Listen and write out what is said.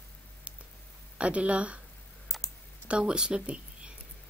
adalah downward sloping.